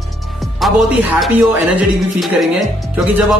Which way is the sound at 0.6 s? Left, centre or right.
Centre.